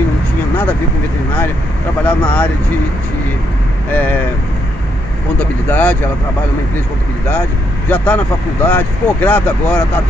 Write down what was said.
Não tinha nada a ver com veterinária, trabalhava na área de contabilidade, ela trabalha numa empresa de contabilidade, já está na faculdade, ficou grávida agora, está